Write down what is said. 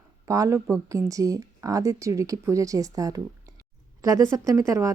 పాలు పొంగించి ఆదిత్యుడికి పూజ చేస్తారు. రథసప్తమి తర్వాత.